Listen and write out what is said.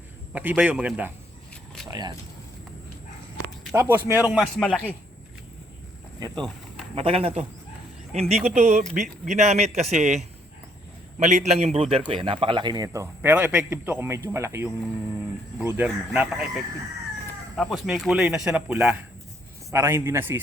Matibay yun, maganda. So, ayan. Tapos, merong mas malaki. Ito. Matagal na to. Hindi ko to ginamit kasi maliit lang yung brooder ko eh. Napakalaki nito. Pero effective to kung medyo malaki yung brooder mo. Napaka-effective. Tapos may kulay na siya na pula para hindi nasisi.